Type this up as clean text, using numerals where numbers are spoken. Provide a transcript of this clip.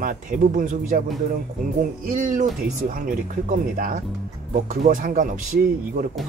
대부분 소비자분들은 001로 돼 있을 확률이 클 겁니다. 뭐 그거 상관없이 이거를 꼭